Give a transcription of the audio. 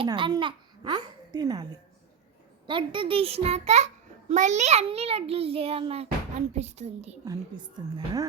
అన్న. తినాలి. లడ్డు తీసినాక మళ్ళీ అన్ని లడ్డూలు చేయాలని అనిపిస్తుంది. అనిపిస్తుందా?